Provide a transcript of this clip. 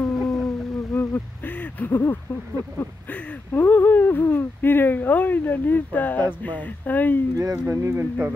Miren, ay, nanita. Fantasma. Ay. Hubieras venido en todo.